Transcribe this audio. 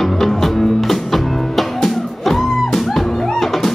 (no speech)